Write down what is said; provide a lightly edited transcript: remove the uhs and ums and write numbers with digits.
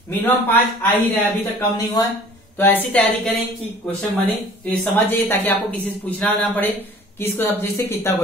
Minimum 5 आ ही रहा है, अभी तक कम नहीं हुआ है। तो ऐसी तैयारी करें कि क्वेश्चन बने, तो ये समझ जाइए, ताकि आपको किसी से पूछना ना पड़े कि इसको सब्जेक्ट से कितना।